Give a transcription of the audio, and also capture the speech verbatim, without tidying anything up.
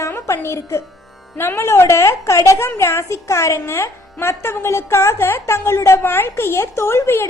பண்ணிருக்கு. நம்மளோட கடகம் ராசிக்காரங்க மத்தவங்களுக்காக தங்களோட வாழ்க்கைய தோல்வி.